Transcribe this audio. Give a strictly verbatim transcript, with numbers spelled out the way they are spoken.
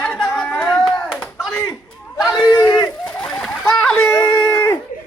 তালি তালি তালি।